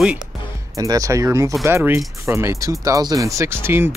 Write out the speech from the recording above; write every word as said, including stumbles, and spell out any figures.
Sweet. And that's how you remove a battery from a two thousand sixteen.